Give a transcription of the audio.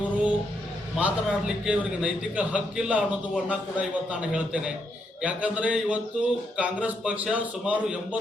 ಇವರು ಮಾತನಾಡಲಿಕ್ಕೆ ಇವರಿಗೆ ನೈತಿಕ ಹಕ್ಕಿಲ್ಲ ಅನ್ನೋದನ್ನ ಕೂಡ ಇವತ್ತು ನಾನು ಹೇಳ್ತೇನೆ. ಯಾಕಂದ್ರೆ ಇವತ್ತು ಕಾಂಗ್ರೆಸ್ ಪಕ್ಷ ಸುಮಾರು 80.